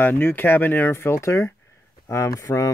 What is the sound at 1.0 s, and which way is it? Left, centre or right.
Speech, left.